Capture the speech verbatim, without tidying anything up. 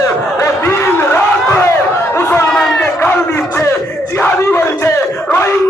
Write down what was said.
ও দিন রাত ধরে মুসলমানকে গাল দিচ্ছে, জিহাদি বলছে, রোহিঙ্গা।